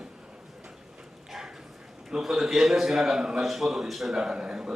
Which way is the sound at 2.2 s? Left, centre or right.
Centre.